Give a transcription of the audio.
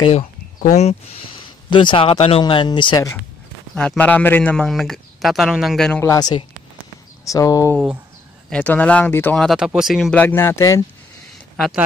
kayo kung doon sa katanungan ni Sir. At marami rin namang nagtatanong ng ganong klase. So, eto na lang, dito ko natatapusin yung vlog natin. At